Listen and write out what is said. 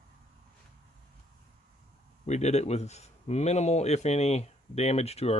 We did it with minimal, if any, damage to our